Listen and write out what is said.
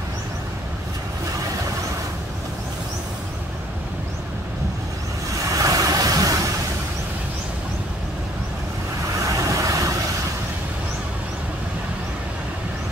(no speech)